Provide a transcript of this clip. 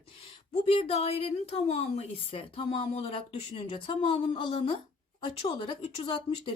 Bu bir dairenin tamamı ise tamamı olarak düşününce tamamının alanı açı olarak 360 derece.